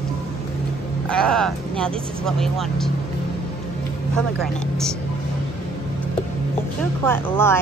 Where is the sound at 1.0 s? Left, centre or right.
Centre.